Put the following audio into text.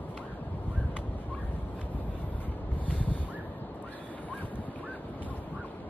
(no speech)